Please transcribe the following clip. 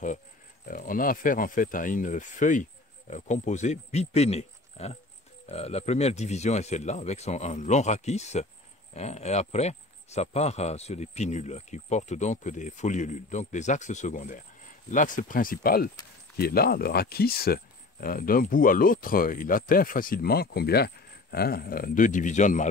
On a affaire en fait à une feuille composée bipennée. Hein. La première division est celle-là, avec un long rachis, hein, et après, ça part sur des pinnules qui portent donc des foliolules, donc des axes secondaires. L'axe principal qui est là, le rachis, d'un bout à l'autre, il atteint facilement combien, hein, deux divisions de